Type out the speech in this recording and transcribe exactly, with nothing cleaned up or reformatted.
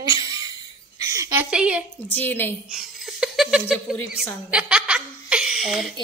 ऐसे ही है? जी नहीं, मुझे पूरी पसंद है और।